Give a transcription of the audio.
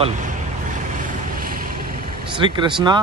Shri Krishna.